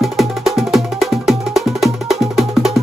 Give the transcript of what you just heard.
(no speech)